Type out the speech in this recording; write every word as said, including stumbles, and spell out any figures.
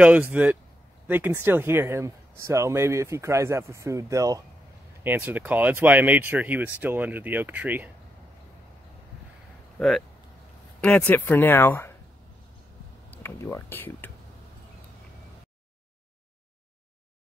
Shows that they can still hear him, so maybe if he cries out for food, they'll answer the call. That's why I made sure he was still under the oak tree. But that's it for now. Oh, you are cute.